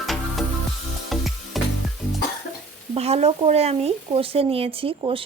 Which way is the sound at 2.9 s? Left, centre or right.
Right.